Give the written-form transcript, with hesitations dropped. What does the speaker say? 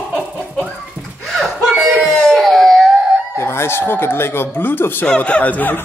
Ja, maar hij schrok. Het leek wel bloed of zo wat eruit kwam.